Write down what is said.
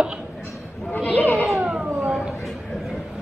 Ew.